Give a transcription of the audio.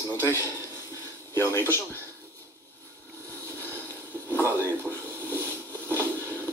Notiek? Jauni īpašumi? Kādi īpašumi?